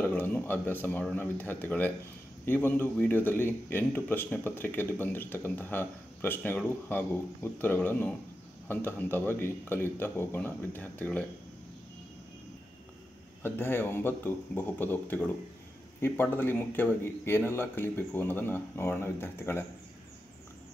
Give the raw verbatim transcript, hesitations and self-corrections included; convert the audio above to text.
ಉತ್ತರಗಳನ್ನು ಅಭ್ಯಾಸ ಮಾಡೋಣ ವಿದ್ಯಾರ್ಥಿಗಳೇ. ಈ ಒಂದು ವಿಡಿಯೋದಲ್ಲಿ ಎಂಟು ಪ್ರಶ್ನೆ ಪತ್ರಿಕೆಯಲ್ಲಿ ಬಂದಿರತಕ್ಕಂತಹ ಪ್ರಶ್ನೆಗಳು ಹಾಗೂ ಉತ್ತರಗಳನ್ನು ಹಂತ ಹಂತವಾಗಿ ಕಲಿಯುತ್ತಾ ಹೋಗೋಣ ವಿದ್ಯಾರ್ಥಿಗಳೇ. ಅಧ್ಯಾಯ ಒಂಬತ್ತು, ಬಹುಪದೋಕ್ತಿಗಳು. ಈ ಪಾಠದಲ್ಲಿ ಮುಖ್ಯವಾಗಿ ಏನೆಲ್ಲ ಕಲಿಬೇಕು ಅನ್ನೋದನ್ನು ನೋಡೋಣ ವಿದ್ಯಾರ್ಥಿಗಳೇ.